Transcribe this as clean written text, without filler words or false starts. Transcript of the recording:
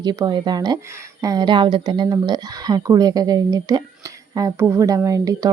പോയതാണ്. രാവിലെ തന്നെ നമ്മൾ കുളിയൊക്കെ കഴിഞ്ഞിട്ട് പൂവിടാൻ വേണ്ടി.